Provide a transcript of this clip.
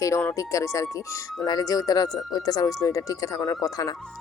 এটা অন্য টিকা রয়েছে আর কি, নাহলে যে অত্যাচার হয়েছিল এটা টিকা থাকানোর কথা না।